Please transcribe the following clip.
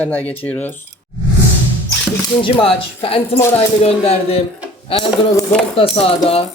Geçiyoruz. İkinci maç. Phantom Orion'u gönderdim. Eldrogo Gold da sahada.